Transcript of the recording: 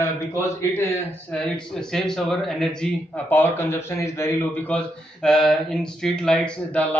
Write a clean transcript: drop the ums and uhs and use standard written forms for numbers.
Because it saves our energy. Power consumption is very low because in street lights the